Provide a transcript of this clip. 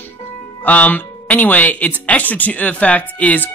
Anyway, its extra effect is